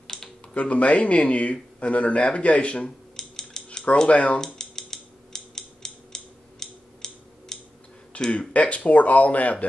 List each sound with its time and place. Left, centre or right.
0.0 s a sound: centre
0.6 s speech: left
3.2 s cutlery: centre
4.1 s speech: left
4.4 s mechanisms: centre
8.3 s speech: left